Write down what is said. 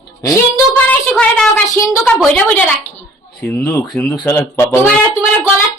হ্যাঁ? সিন্ধুক বানাইছি ঘরে দাও গা, সিন্ধুকা ভইরা ভইরা রাখি। সিন্ধুক সিন্ধুক শালা বাবা। তোমার গলার।